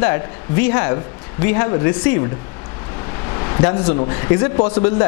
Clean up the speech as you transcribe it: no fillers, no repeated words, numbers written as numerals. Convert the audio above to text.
That we have received, ध्यान से सुनो, is it possible?